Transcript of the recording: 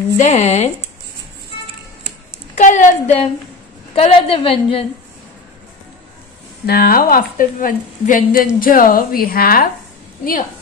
Then color them. Color the Vyanjan. Now after Vyanjan J we have Nya.